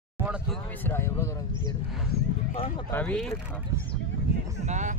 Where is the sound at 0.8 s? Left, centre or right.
Centre.